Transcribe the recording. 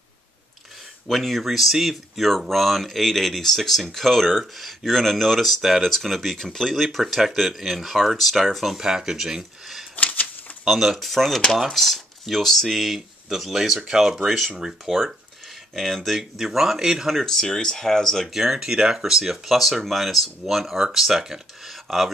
When you receive your Rahn 886 encoder, you're going to notice that it's going to be completely protected in hard styrofoam packaging. On the front of the box, you'll see the laser calibration report. And the Rahn 800 series has a guaranteed accuracy of plus or minus 1 arc second.